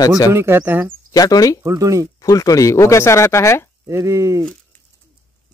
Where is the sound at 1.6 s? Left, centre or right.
Right.